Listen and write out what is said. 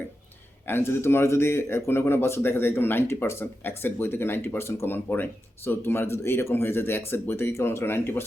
And যদি তোমার যদি কোনো কোনো বছর দেখা যায় একদম 90%, এক সেট বই থেকে 90% কমন পড়ে। সো তোমার যদি এইরকম হয়ে যায় যে এক সেট বই থেকে কেবলমাত্র 90%